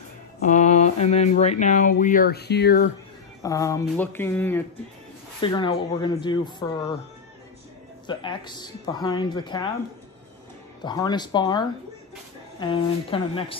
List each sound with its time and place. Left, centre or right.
0.4 s speech: centre
3.4 s a woman's voice: centre
8.1 s a woman's voice: centre
10.8 s a woman's voice: centre